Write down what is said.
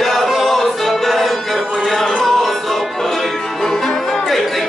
A rosa branca, põe a rosa ao peito. Quem tem